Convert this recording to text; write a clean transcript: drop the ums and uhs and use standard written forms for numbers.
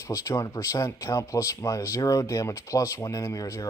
Plus 200%, count plus minus 0, damage plus 1 enemy or 0.